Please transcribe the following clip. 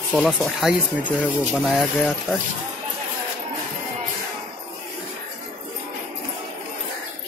1628 में जो है वो बनाया गया था।